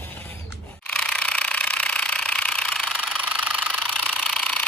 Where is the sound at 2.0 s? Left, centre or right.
Left.